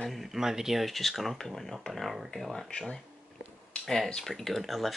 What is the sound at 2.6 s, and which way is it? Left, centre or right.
Speech, left.